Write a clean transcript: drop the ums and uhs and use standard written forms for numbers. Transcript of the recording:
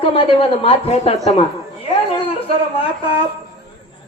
ಮಾದೇವಿ ಒಂದು ಮಾತು ಹೇಳ್ತಾಳ ತಮ್ಮ. ಏನ್ ಹೇಳಿದ್ರು ಸರ್ ಮಾತಾ?